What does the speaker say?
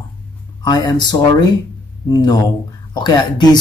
I am sorry, no. O kaya,